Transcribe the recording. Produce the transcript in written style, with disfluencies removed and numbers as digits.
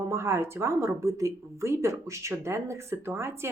Допомагають вам робити вибір у щоденних ситуаціях.